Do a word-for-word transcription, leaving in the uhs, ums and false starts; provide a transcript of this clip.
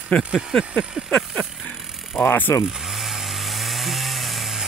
Awesome.